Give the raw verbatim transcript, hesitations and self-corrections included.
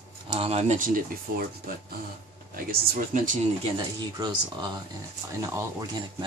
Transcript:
Um, I mentioned it before, but uh, I guess it's worth mentioning again that he grows uh, in an all organic method.